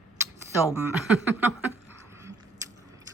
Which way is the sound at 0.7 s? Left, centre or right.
Centre.